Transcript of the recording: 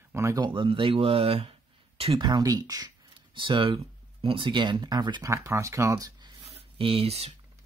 When I got them, they were £2 each. So, once again, average pack price cards is